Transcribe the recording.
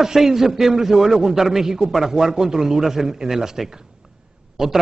6 de septiembre se vuelve a juntar México para jugar contra Honduras en el Azteca. Otra